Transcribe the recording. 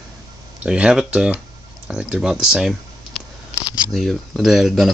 There you have it. I think they're about the same. The added benefit.